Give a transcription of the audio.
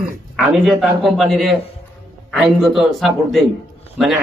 আমি যে তার কোম্পানির আইনগত সাপোর্ট দেই, মানে।